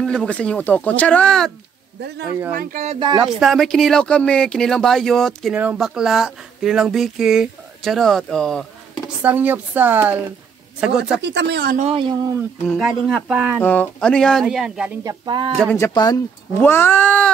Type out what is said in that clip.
Libog kasi yung utok ko. Charot! Dali na, kumain ka na, Day. Laps na, may kinilaw kami. Kinilang bayot, kinilang bakla, kinilang biki. Charot, oh. Sangyupsal. Sagot sa... Pakita mo yung ano, yung galing Japan. Oh, ano yan? Ayan, galing Japan. Japan, Japan? Wow!